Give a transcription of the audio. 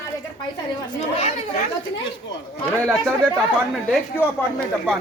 20 లక్షలు పెట్టి apartment, lake view apartment అబ్బా.